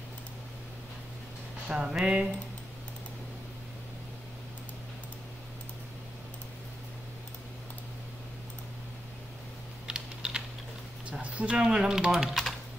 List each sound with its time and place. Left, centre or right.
1.7 s speech: centre
9.8 s typing: centre
11.1 s speech: right; by 12.4 s centre